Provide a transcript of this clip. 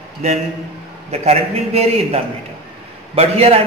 then the current will vary in the ammeter. But here I am